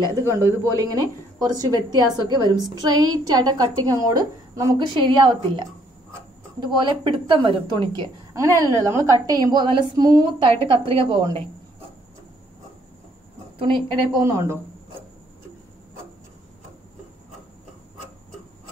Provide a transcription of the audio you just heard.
ഇത് കണ്ടോ, ഇതുപോലെ ഇങ്ങനെ കുറച്ച് വ്യത്യാസമൊക്കെ വരും. സ്ട്രെയിറ്റ് ആയിട്ട് കട്ടിങ് അങ്ങോട്ട് നമുക്ക് ശരിയാവത്തില്ല, ഇതുപോലെ പിടുത്തം വരും തുണിക്ക്. അങ്ങനെയല്ലല്ലോ, നമ്മൾ കട്ട് ചെയ്യുമ്പോൾ നല്ല സ്മൂത്ത് ആയിട്ട് കത്രിക പോകണ്ടേ, തുണി ഇടയിൽ പോകുന്നുണ്ടോ?